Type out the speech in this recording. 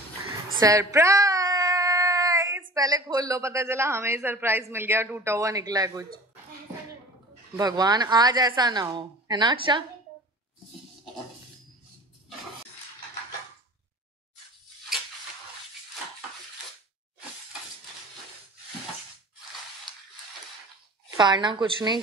Surprise! पहले खोल लो, पता चला हमें ही सरप्राइज मिल गया, टूटा हुआ निकला है कुछ। भगवान आज ऐसा ना हो, है ना अक्षा? फाड़ना कुछ नहीं।